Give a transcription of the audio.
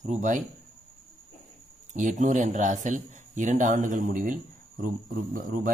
ரூபாய் 800 என்ற அசல் 2 ஆண்டுகள் முடிவில் ரூபாய்.